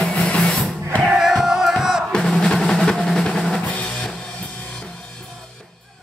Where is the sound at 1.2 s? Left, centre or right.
Centre.